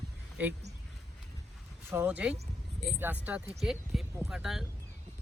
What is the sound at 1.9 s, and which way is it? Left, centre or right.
Speech, centre.